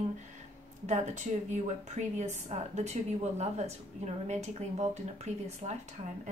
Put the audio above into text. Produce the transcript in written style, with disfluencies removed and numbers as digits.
That the two of you were lovers, you know, romantically involved in a previous lifetime.